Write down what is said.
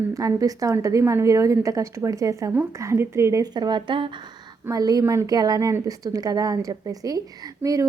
అనిపిస్తూ ఉంటుంది, మనం ఈరోజు ఇంత కష్టపడి చేసాము కానీ 3 డేస్ తర్వాత మళ్ళీ మనకి అలానే అనిపిస్తుంది కదా అని చెప్పేసి. మీరు.